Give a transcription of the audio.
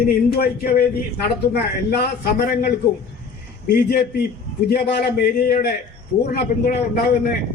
ഹിന്ദു ഐക്യവേദി നടത്തുന്ന എല്ലാ സമരങ്ങൾക്കും BJP Puthiyapalam ഏരിയയുടെ പൂർണ്ണ പിന്തുണ ഉണ്ടാകുമെന്ന്.